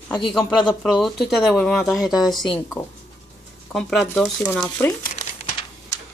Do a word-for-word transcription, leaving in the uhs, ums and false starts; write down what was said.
Aquí compras dos productos y te devuelven una tarjeta de cinco. Compras dos y una free.